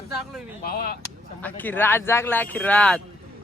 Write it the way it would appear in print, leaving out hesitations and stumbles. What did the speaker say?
अख्खी रात जागला, अख्खी रात.